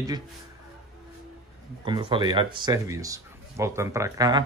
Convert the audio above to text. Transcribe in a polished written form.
Como eu falei, área de serviço. Voltando para cá.